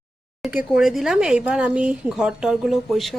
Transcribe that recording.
করে দিলাম। এইবার আমি ঘর টরগুলো পরিষ্কার।